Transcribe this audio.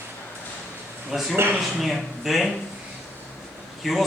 На сьогоднішній день кіоск.